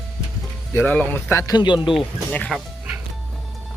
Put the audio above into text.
เดี๋ยวเราลองมาสตาร์ทเครื่องยนต์ดูนะครับ